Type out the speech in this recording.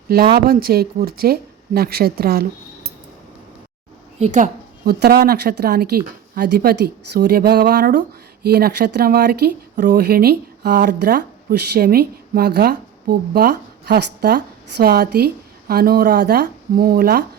లాభం చేకూర్చే నక్షత్రాలు. ఇక ఉత్తరా నక్షత్రానికి అధిపతి సూర్యభగవానుడు. ఈ నక్షత్రం వారికి రోహిణి, ఆర్ద్ర, పుష్యమి, మఘ, పుబ్బ, హస్త, స్వాతి, అనురాధ, మూల,